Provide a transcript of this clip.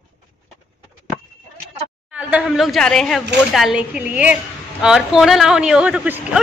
तो हम लोग जा रहे हैं वोट डालने के लिए और फोन अलाउ नहीं होगा तो कुछ।